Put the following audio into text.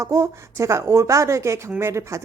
하고 제가 올바르게 경매를 받은.